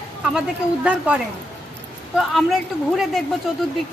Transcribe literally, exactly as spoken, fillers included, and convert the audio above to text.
আমাদেরকে উদ্ধার করেন। তো আমরা একটু ঘুরে দেখব চতুর্দিকে।